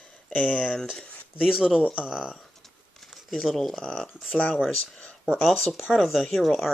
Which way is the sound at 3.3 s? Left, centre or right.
Centre.